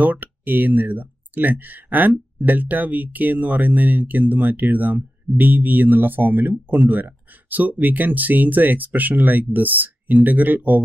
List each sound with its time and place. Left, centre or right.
0.0 s speech: right